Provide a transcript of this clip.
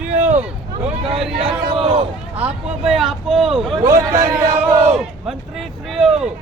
રોજગારી આપો. આપો ભાઈ આપો. રોજગારી આપો. મંત્રીશ્રીઓ.